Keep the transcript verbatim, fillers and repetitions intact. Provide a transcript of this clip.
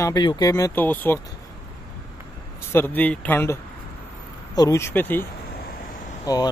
यहाँ पे यूके में तो उस वक्त सर्दी ठंड अरूज पे थी और।